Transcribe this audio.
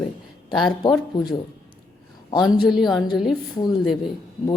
তারপর পুজো। অঞ্জলি অঞ্জলি ফুল দেবে।